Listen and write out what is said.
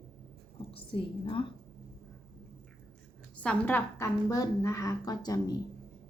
64 เนาะ สำหรับกันเบิ้ลนะคะก็จะมี